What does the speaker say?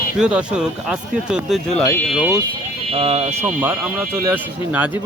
প্রিয় দর্শক, আজকে 14 জুলাই রোজ সোমবার আমরা চলে আসছি সেই নাজিব।